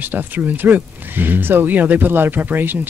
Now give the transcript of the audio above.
stuff through and through. Mm-hmm. So, you know, they put a lot of preparation.